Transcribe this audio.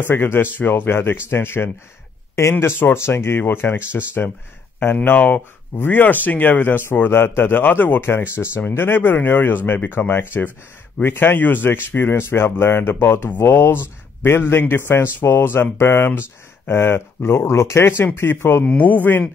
Fegerdesfield, we had extension in the Svartsengi volcanic system, and now we are seeing evidence for that, that the other volcanic system in the neighboring areas may become active. We can use the experience we have learned about walls, building defense walls and berms, locating people, moving.